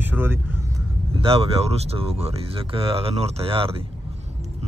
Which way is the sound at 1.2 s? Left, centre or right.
Centre.